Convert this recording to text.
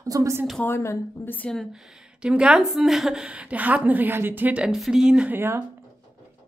Und so ein bisschen träumen, ein bisschen dem Ganzen, der harten Realität entfliehen, ja.